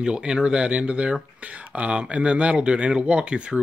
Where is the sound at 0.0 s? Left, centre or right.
Centre.